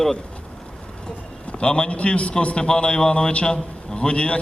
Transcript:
Та Маньківського Степана Івановича, водія.